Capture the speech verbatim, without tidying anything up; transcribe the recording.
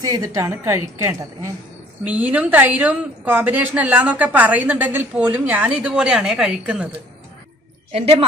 ചെയ്തിട്ടാണ് കഴിക്കേണ്ടത്. മീനും തൈരും കോമ്പിനേഷൻ അല്ലാന്നൊക്കെ പറയുന്നുണ്ടെങ്കിൽ പോലും ഞാൻ ഇതുപോലെയാണ് കഴിക്കുന്നത്. എൻ്റെ.